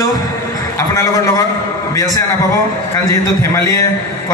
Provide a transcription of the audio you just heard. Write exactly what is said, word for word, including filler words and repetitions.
আপোনালোকৰ লগত বেয়া চেয়া নাপাব, কাৰণ যিহেতু ধেমালিয়ে।